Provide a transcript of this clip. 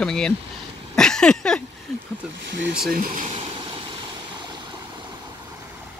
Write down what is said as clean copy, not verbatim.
Coming in. Have to move soon.